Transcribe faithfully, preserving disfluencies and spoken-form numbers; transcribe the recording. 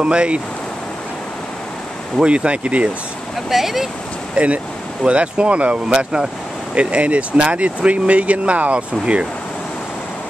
Made? What do you think it is? A baby? And it, well, that's one of them. That's not. It, and it's ninety-three million miles from here.